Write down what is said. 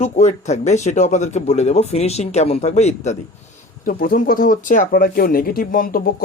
Wait থাকবে সেটাও আপনাদেরকে বলে দেবো, ফিনিশিং কেমন থাকবে ইত্যাদি। তো প্রথম কথা হচ্ছে, আপনারা কেউ নেগেটিভ মন্তব্য